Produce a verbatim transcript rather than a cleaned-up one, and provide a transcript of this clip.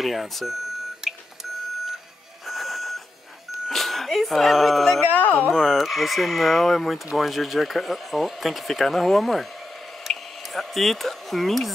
Criança. Isso é muito legal. Amor, você não é muito bom de dia. Oh, tem que ficar na rua, amor. Eita, mis.